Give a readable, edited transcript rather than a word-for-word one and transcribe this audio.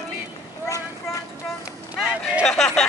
Run, run, run, my baby.